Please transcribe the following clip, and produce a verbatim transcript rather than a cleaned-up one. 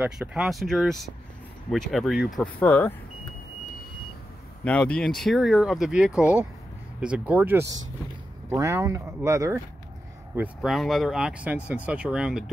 Extra passengers, whichever you prefer. Now the interior of the vehicle is a gorgeous brown leather with brown leather accents and such around the